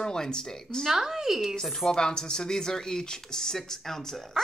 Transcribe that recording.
Sirloin steaks. Nice. So 12 ounces. So these are each 6 ounces.